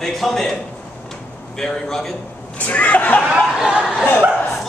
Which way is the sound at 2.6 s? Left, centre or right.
Left.